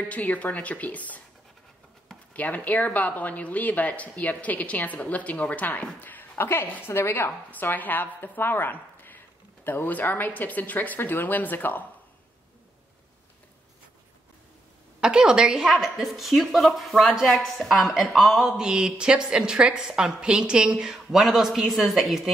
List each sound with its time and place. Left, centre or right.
0.1 s speech: centre
2.3 s speech: centre
15.0 s a woman's voice: centre